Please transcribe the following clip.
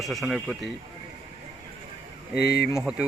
প্রশাসনের প্রতি এই মহতি।